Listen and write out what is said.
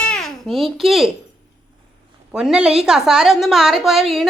നീക്കി പൊന്നല്ലേ, ഈ കസാര ഒന്ന് മാറിപ്പോയ വീണ്.